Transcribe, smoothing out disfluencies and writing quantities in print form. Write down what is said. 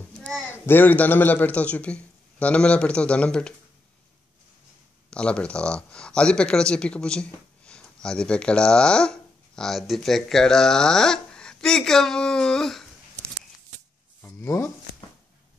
దేవుడికి దండం ఎలా పెడతావు చూపి. దండం ఎలా పెడతావు? దండం పెట్టు. అలా పెడతావా? అది పెక్కడా చెప్పి పీకబూ చేయి. అది పెక్కడా, అది పెక్కడా, పీకబూ. అమ్మో.